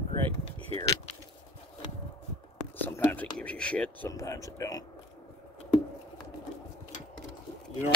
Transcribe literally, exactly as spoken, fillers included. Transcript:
Right here. Sometimes it gives you shit, sometimes it don't. You know.